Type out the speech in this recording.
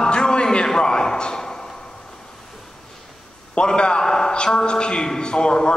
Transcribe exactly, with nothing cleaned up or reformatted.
Doing it right. What about church pews or, or